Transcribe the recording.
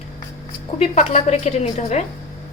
খুবই পাতলা করে কেটে নিতে হবে।